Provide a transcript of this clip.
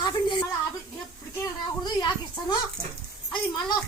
ఎప్పటికైనా రాకూడదు, యాకిస్తాను. అది మళ్ళా.